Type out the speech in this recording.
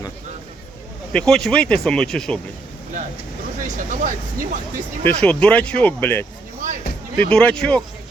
Ти хочеш вийти со мною чи що, блядь? Блядь, дружище, давай, снимай, ты снимай. Ти що, дурачок, блядь? Снимай, Ти дурачок?